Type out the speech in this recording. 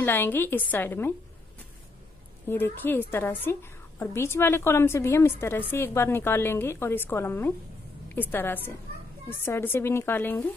लाएंगे इस साइड में, ये देखिए इस तरह से। और बीच वाले कॉलम से भी हम इस तरह से एक बार निकाल लेंगे और इस कॉलम में इस तरह से इस साइड से भी निकालेंगे।